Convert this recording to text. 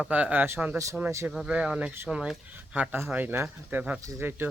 সন্ধ্যার সময় সেভাবে অনেক সময় হাঁটা হয় না, তো ভাবছি যে একটু।